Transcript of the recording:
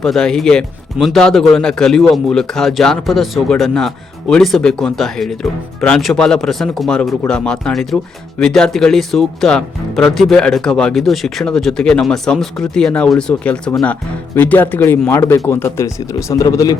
ಪದ ಹೀಗೆ ಮುಂತಾದವುಗಳನ್ನು ಕಲಿಯುವ ಮೂಲಕ ಜಾನಪದ ಸೊಗಡನ್ನು ಉಳಿಸಬೇಕು ಅಂತ ಹೇಳಿದರು. ಪ್ರಾಂಶುಪಾಲ ಪ್ರಸನ್ನ ಕುಮಾರ್ ಅವರು ಕೂಡ ಮಾತನಾಡಿದರು. ವಿದ್ಯಾರ್ಥಿಗಳಲ್ಲಿ ಸೂಕ್ತ ಪ್ರತಿಭೆ ಅಡಕವಾಗಿದ್ದು, ಶಿಕ್ಷಣದ ಜೊತೆಗೆ ನಮ್ಮ ಸಂಸ್ಕೃತಿಯನ್ನು ಉಳಿಸುವ ಕೆಲಸವನ್ನು ವಿದ್ಯಾರ್ಥಿಗಳಿಗೆ ಮಾಡಬೇಕು ಅಂತ ತಿಳಿಸಿದರು. ಈ ಸಂದರ್ಭದಲ್ಲಿ.